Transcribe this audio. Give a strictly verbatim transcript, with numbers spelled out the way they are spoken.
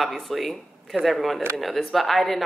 Obviously, because everyone doesn't know this, but I did not.